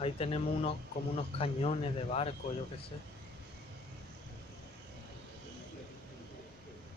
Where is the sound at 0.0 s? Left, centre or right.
Left.